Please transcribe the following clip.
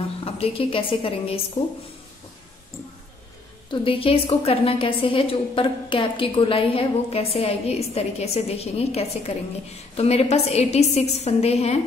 अब देखिए कैसे करेंगे इसको। तो देखिए इसको करना कैसे है, जो ऊपर कैप की गोलाई है वो कैसे आएगी, इस तरीके से देखेंगे कैसे करेंगे। तो मेरे पास 86 फंदे हैं।